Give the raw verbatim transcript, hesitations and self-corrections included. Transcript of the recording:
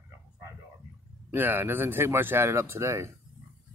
Five dollar meal. Yeah, it doesn't take much to add it up today.